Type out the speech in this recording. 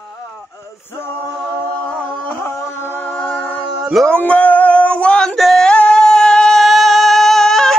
Longo wande.